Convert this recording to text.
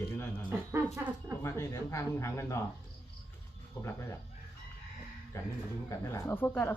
อยู่หน่อยหน่อยเนาะ บ่มักนี่เดี๋ยวพามึงหาเงินเนาะ ความรักได้ล่ะ การเงินก็บ่คือกันได้ล่ะ เอาโฟกัสเอา